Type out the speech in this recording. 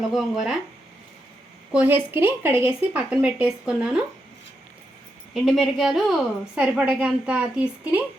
గోంగూర కోసేసుకుని కడిగేసి పక్కన పెట్టేసుకున్నాను. ఎండుమిరగాయలు సరిపడగంత తీసుకుని.